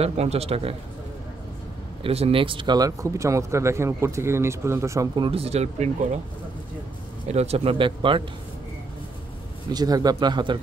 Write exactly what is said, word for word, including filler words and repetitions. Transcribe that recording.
পঞ্চাশ টাকায়। এটা হচ্ছে নেক্সট কালার, খুবই চমৎকার। দেখেন উপর থেকে নিচ পর্যন্ত সম্পূর্ণ ডিজিটাল প্রিন্ট করা। এটা হচ্ছে আপনার ব্যাক পার্ট, নিচে থাকবে আপনার হাতার।